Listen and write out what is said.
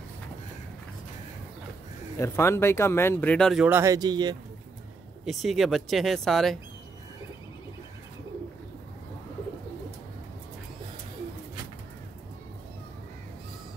इरफान भाई का main breeder जोड़ा है जी ये, इसी के बच्चे हैं सारे।